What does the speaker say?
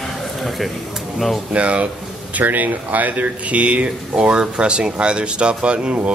Okay, no. Now, turning either key or pressing either stop button will